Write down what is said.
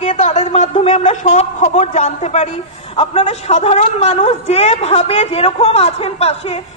তাদের মাধ্যমে আমরা সব খবর জানতে পারি। আপনারা সাধারণ মানুষ যেভাবে যেরকম আছেন পাশে।